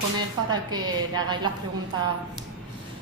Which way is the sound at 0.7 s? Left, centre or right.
Centre.